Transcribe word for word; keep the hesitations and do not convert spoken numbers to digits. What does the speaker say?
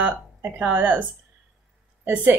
Ekawa. That was a sick.